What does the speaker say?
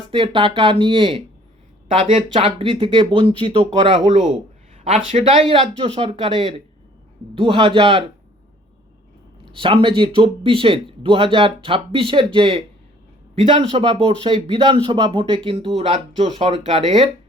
টাকা নিয়ে তাদের চাকরি থেকে বঞ্চিত করা হলো। আর সেটাই রাজ্য সরকারের 2000 সামনে যে 24-এর 2026-এর যে বিধানসভা ভোট, সেই বিধানসভা ভোটে কিন্তু রাজ্য সরকারের।